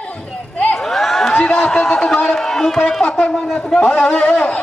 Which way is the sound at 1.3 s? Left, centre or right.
Centre.